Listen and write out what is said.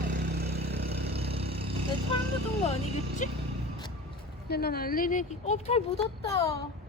내 털 묻은 거 아니겠지? 근데 난 알레르기. 털 묻었다.